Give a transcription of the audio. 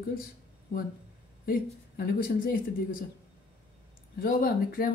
Equals 1 है। हामीले question चाहिँ यस्तो दिएको छ। र अब हामीले क्रामर।